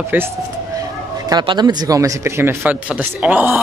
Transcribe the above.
Απίστευτο. Καλά, πάντα με τις γόμες υπήρχε μια φανταστική.